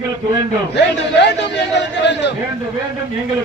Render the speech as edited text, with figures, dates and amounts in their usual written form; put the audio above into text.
வேண்டும். வேண்டும் வேண்டும் எங்களுக்கு வேண்டும். வேண்டும் வேண்டும் எங்களுக்கு.